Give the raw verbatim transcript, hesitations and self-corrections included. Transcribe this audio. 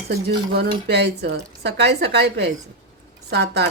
असं ज्यूस बनवून प्यायचं, सकाळी सकाळी प्यायचं, सात आठ.